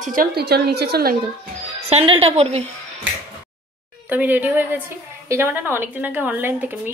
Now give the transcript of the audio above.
চল তুই চল নিচে চল, লাগিয়ে দেবো, স্যান্ডেলটা পরবি। তো আমি রেডি হয়ে গেছি। এই জামাটা না অনেকদিন আগে অনলাইন থেকে।